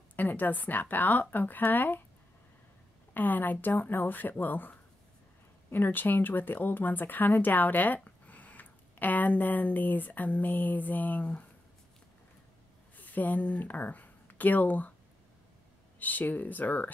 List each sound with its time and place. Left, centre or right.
0.1 s a woman's voice: left
3.2 s a woman's voice: left
12.9 s speech: left
16.0 s speech: left